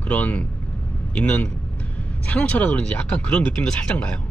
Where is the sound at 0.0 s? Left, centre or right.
Left.